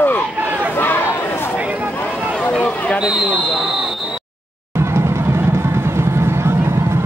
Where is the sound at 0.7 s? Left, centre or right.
Left.